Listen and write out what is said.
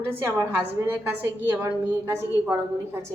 উঠেছি, আমার হাজবেন্ডের কাছে গিয়ে, আমার মেয়ের কাছে গিয়ে গড়াগড়ি খাচ্ছি।